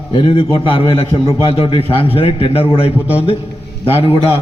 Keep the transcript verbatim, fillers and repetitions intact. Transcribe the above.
ఎనిమిది కోట్ల అరవై లక్షల రూపాయలతోటి శాంక్షన్ అయి టెండర్ కూడా అయిపోతుంది. దాన్ని కూడా.